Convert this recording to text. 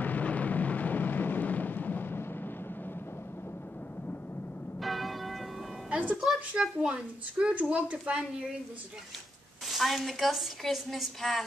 As the clock struck 1, Scrooge woke to find an eerie visitor. I am the ghost of Christmas past.